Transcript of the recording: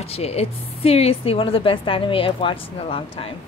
Watch it. It's seriously one of the best anime I've watched in a long time.